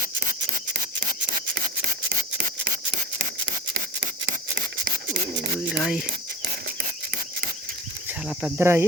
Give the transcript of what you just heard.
ఈ రాయి చాలా పెద్ద రాయి.